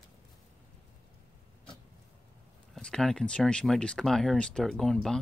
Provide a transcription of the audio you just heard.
I was kind of concerned she might just come out here and start going bonk.